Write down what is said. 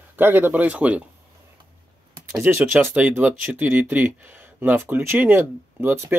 Как это происходит? Здесь вот сейчас стоит 24,3 на включение, 25.